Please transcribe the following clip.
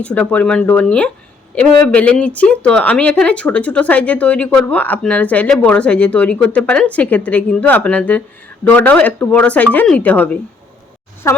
কিছুটা পরিমাণ ডো নিয়ে এভাবে বেলে নিচ্ছি। তো আমি এখানে ছোট ছোট সাইজে তৈরি করব, আপনারা চাইলে বড় সাইজে তৈরি করতে পারেন, সেক্ষেত্রে কিন্তু আপনাদের ডোটাও একটু বড় সাইজে নিতে হবে।